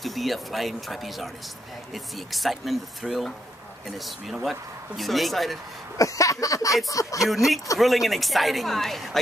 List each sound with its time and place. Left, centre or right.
0.0 s speech: centre
5.9 s a sound: left
6.9 s speech: left
7.2 s speech: centre